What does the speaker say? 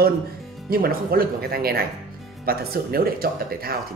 Hơn, nhưng mà nó không có lực bằng cái tai nghe này. Và thật sự nếu để chọn tập thể thao thì